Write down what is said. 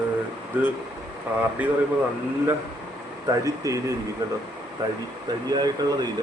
ഇത് RD എന്ന് പറയുമ്പോൾ നല്ല തരി തേയിലയായിരിക്കും കേട്ടോ, തരിയായിട്ടുള്ള തേയില.